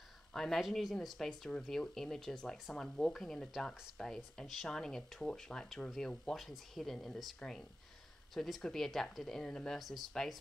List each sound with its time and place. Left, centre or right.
0.3 s speech: centre